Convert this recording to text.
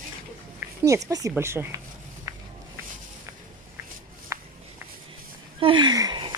Нет, спасибо большое.